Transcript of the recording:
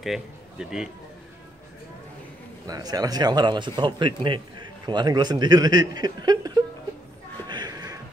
Oke, jadi nah sekarang sekamar sama si Topik nih. Kemarin gue sendiri.